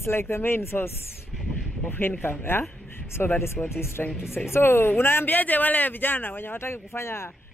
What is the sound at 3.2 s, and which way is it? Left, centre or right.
Speech, left.